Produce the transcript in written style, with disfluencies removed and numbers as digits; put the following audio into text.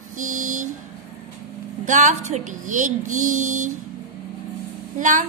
की, गाफ छोटी ये गी, लाम।